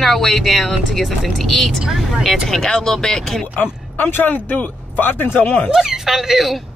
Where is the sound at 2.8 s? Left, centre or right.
Centre.